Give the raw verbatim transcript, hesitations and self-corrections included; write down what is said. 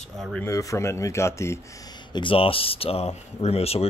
Uh, removed from it, and we've got the exhaust uh, removed. So we're